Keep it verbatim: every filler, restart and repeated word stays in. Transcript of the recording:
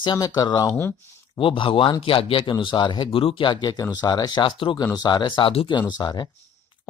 मैं कर रहा हूं वो भगवान की आज्ञा के अनुसार है, गुरु की आज्ञा के अनुसार है, शास्त्रों के अनुसार है, साधु के अनुसार है।